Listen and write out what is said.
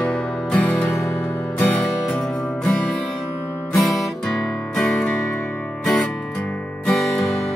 (no speech)